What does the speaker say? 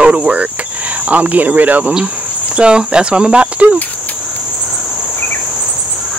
Go to work getting rid of them. So that's what I'm about to do.